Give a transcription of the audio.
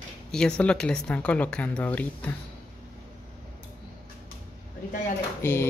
Y eso es lo que le están colocando ahorita. Ahorita ya le... Y